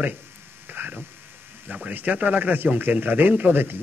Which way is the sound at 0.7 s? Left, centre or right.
Right.